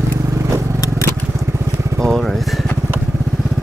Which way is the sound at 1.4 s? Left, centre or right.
Right.